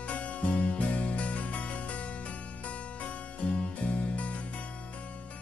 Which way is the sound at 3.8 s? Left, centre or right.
Left.